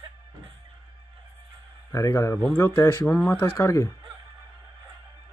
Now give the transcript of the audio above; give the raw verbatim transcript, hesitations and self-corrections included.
Pera aí, galera. Vamos ver o teste. Vamos matar esse cara aqui.